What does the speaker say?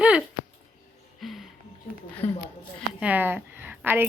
হ্যাঁ, আর।